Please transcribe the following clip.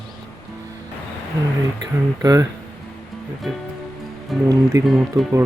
আর এইখানটায় মন্দির মতো করা।